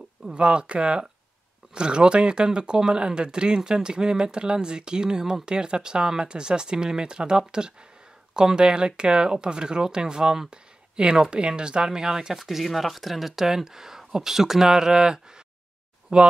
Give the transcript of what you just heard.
welke vergroting je kunt bekomen. En de 23 mm lens die ik hier nu gemonteerd heb samen met de 16 mm adapter, komt eigenlijk op een vergroting van 1 op 1. Dus daarmee ga ik even hier naar achter in de tuin op zoek naar wat.